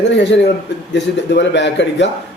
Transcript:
അതിനുശേഷം നിങ്ങൾ ജസ്റ്റ് ഇതുപോലെ ബാക്ക് അടിക്കുക.